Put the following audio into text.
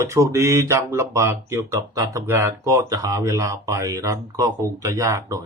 ช่วงนี้ยังลำบากเกี่ยวกับการทำงานก็จะหาเวลาไปนั้นก็คงจะยากหน่อย